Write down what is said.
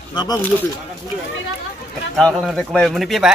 Kenapa Bu Yopi? Kalau ngerti kowe muni piye, Pak?